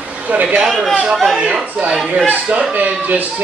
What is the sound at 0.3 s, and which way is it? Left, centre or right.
Speech, right.